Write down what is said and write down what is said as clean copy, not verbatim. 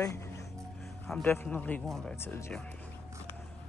I'm definitely going back to the gym.